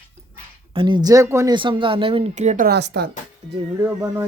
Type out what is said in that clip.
आणि जे कोणी समजा नवीन क्रिएटर असतात, जे व्हिडिओ बनवायचे.